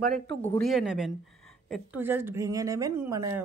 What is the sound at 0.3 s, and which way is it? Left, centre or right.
Speech, centre.